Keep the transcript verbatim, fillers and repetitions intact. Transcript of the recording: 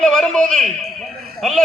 வரும்போது நல்ல.